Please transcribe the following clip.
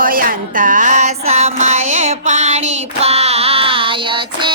અંત સમયે પાણી પાય છે.